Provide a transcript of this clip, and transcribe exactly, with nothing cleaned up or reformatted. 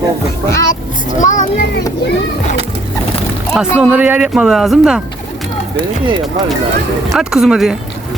Aslında onlara yer yapmalı lazım da. Belediye yapar ileride. At kuzum hadi.